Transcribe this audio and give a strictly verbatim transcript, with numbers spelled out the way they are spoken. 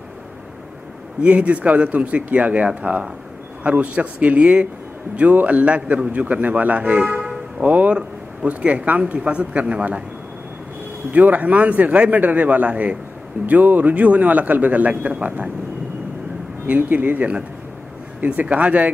ये है जिसका वादा तुमसे किया गया था। हर उस शख्स के लिए जो अल्लाह की तरफ रुजू करने वाला है और उसके अहकाम की हिफाजत करने वाला है, जो रहमान से ग़ैब में डरने वाला है, जो रुजू होने वाला क़ल्ब अल्लाह की तरफ आता है, इनके लिए जन्नत है। इनसे कहा जाएगा।